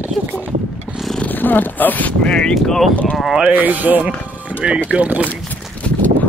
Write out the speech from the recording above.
It's okay. Come on, up. There you go. Oh, there you go. There you go, buddy.